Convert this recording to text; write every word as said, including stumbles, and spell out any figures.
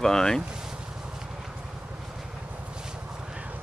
Vine.